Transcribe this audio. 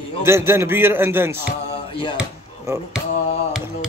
Then beer and dance. Yeah. No.